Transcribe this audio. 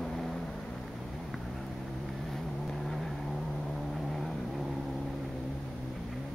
(no speech)